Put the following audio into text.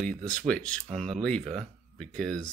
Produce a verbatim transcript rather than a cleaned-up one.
The switch on the lever, because